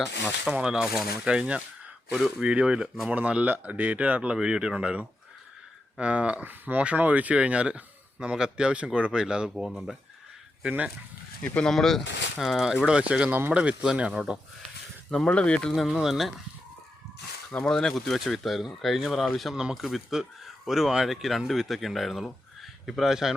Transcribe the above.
നഷ്ടമാണോ ലാഭമാണോ? കഴിഞ്ഞ ഒരു വീഡിയോയിൽ നമ്മൾ നല്ല ഡീറ്റെയിൽ ആയിട്ടുള്ള വീഡിയോ ഇട്ടിട്ടുണ്ടായിരുന്നു. മോഷണം ഒഴിച്ചു കഴിഞ്ഞാൽ നമുക്ക് അത്യാവശ്യം കുഴപ്പമില്ലാതെ പോകുന്നുണ്ട്. പിന്നെ ഇപ്പം നമ്മൾ ഇവിടെ വെച്ചേക്കുന്ന നമ്മുടെ വിത്ത് തന്നെയാണ് കേട്ടോ. നമ്മളുടെ വീട്ടിൽ നിന്ന് തന്നെ നമ്മളതിനെ കുത്തിവെച്ച വിത്തായിരുന്നു. കഴിഞ്ഞ പ്രാവശ്യം നമുക്ക് വിത്ത് ഒരു വാഴയ്ക്ക് 2 വിത്തൊക്കെ ഉണ്ടായിരുന്നുള്ളൂ. ഇപ്രാവശ്യം.